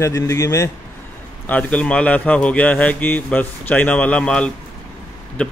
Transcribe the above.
ज़िंदगी में। आजकल माल ऐसा हो गया है कि बस चाइना वाला माल जब।